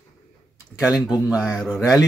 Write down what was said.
कालिम्पोङमा आएर र्याली।